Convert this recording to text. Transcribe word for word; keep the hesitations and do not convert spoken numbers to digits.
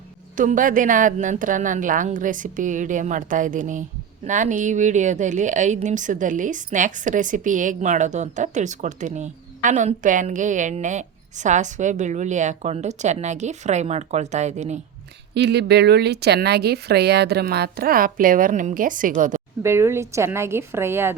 ತುಂಬ ದಿನ ಆದ ನಂತರ ನಾನು long recipe video ಮಾಡ್ತಾಯಿದ್ದೀನಿ. ನಾನು ಈ ವಿಡಿಯೋದಲ್ಲಿ ಐದು ನಿಮಿಷದಲ್ಲಿ ಸ್ನ್ಯಾಕ್ಸ್ ರೆಸಿಪಿ ಹೇಗೆ ಮಾಡೋದು ಅಂತ ತಿಳಿಸ್ಕೊಡ್ತೀನಿ. ನಾನೊಂದು ಪ್ಯಾನ್ಗೆ ಎಣ್ಣೆ, ಸಾಸಿವೆ, ಬೆಳ್ಳುಳ್ಳಿ ಹಾಕ್ಕೊಂಡು ಚೆನ್ನಾಗಿ ಫ್ರೈ ಮಾಡ್ಕೊಳ್ತಾ ಇದ್ದೀನಿ. ಇಲ್ಲಿ ಬೆಳ್ಳುಳ್ಳಿ ಚೆನ್ನಾಗಿ ಫ್ರೈ ಆದರೆ ಮಾತ್ರ ಆ ಫ್ಲೇವರ್ ನಿಮಗೆ ಸಿಗೋದು. ಬೆಳ್ಳುಳ್ಳಿ ಚೆನ್ನಾಗಿ ಫ್ರೈ ಆದ.